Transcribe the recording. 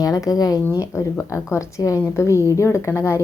പണികളൊക്കെ കഴിഞ്ഞ് കുറച്ച് കഴിഞ്ഞപ്പോൾ വീഡിയോ എടുക്കണ കാര്യം.